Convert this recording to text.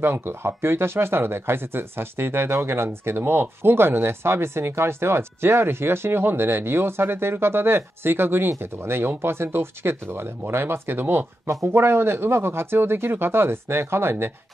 バンク発表いたしましたので、解説させていただいたわけなんですけども、今回のね、サービスに関しては JR 東日本でね、利用されている方で、スイカグリーン券とかね、4% オフチケットとかね、もらえますけども、ここら辺をね、うまく活用できる方はですね、かなりね、